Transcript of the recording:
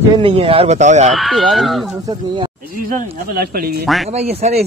चैन नहीं है यार, बताओ यार। फुर्सत नहीं है। जी सर, यहाँ पे लाश पड़ी हुई है। भाई ये सर।